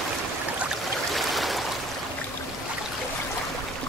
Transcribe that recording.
(no speech)